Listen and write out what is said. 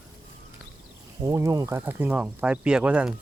โอ้ยุ่งครับพี่น้องปลายเปียกว่าซั่น